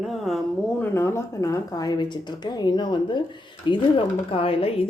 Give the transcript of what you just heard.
3 நாளாக நான் காய வச்சிட்ருக்கேன். இன்னும் வந்து இது ரொம்ப காயலை. இது.